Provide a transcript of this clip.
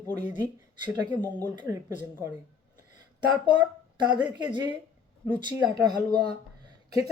পরিয়ে দিই, সেটাকে মঙ্গলকে রিপ্রেজেন্ট করে। তারপর তাদেরকে যে লুচি, আটা হালুয়া খেতে।